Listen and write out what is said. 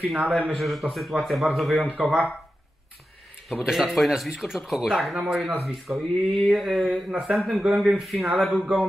Finale. Myślę, że to sytuacja bardzo wyjątkowa. To było też na twoje nazwisko, czy od kogoś? Tak, na moje nazwisko. I następnym gołębiem w finale był gołąb.